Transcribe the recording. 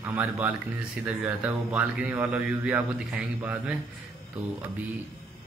हमारे बालकनी से सीधा व्यू आता है, वो बालकनी वाला व्यू भी आपको दिखाएंगे बाद में। तो अभी।